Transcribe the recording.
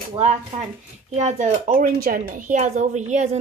Black, and he has a orange, and he has over here.